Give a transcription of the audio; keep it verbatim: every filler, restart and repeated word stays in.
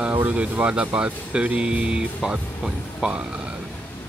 Uh, what do we do? Divide that by thirty-five point five.